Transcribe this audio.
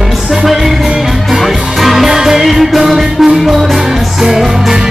No se puede acabar, mira dentro de tu corazón.